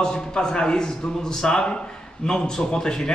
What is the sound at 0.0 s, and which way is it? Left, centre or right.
A man's voice, centre.